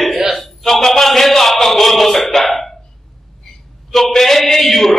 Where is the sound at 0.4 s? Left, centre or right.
Centre.